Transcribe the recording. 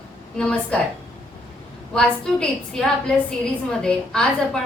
नमस्कार. वास्तू टिप्स या आपल्या सिरीजमध्ये आज आपण